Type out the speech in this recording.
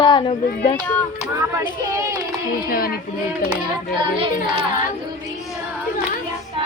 Big boss? చూసినా కానీ ఇప్పుడు చూస్తలేను.